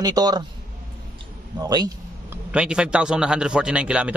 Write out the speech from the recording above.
Monitor. Okay. 25,149 km.